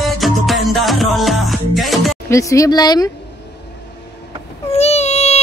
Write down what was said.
Willst du hier bleiben?